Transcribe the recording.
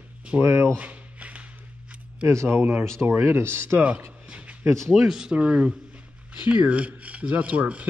Well, it's a whole nother story. It is stuck. It's loose through here, because that's where it